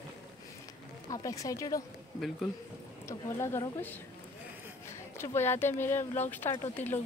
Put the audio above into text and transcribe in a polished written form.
आप एक्साइटेड हो? बिल्कुल। तो बोला करो कुछ, चुप हो जाते हैं मेरे व्लॉग स्टार्ट होते ही लोग।